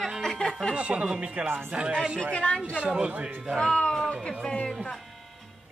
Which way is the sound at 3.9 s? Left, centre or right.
Centre.